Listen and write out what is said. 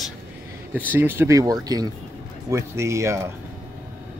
It seems to be working with the